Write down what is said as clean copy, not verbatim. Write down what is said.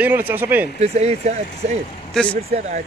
ولا 79؟ 90 90 07.